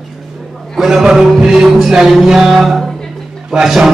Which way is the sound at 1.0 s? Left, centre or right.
Centre.